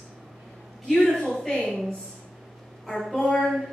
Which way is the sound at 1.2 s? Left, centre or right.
Centre.